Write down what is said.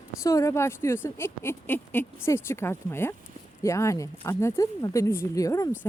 Sonra başlıyorsun ses çıkartmaya. Yani anladın mı? Ben üzülüyorum.